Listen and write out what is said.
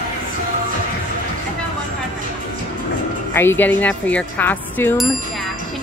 Are you getting that for your costume? Yeah.